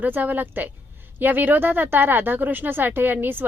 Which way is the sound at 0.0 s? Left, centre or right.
Right.